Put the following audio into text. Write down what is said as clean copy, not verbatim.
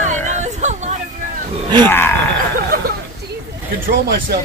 That was a lot of room. Jesus. Control myself.